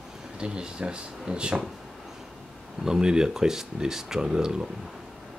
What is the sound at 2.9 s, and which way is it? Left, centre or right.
Speech, centre.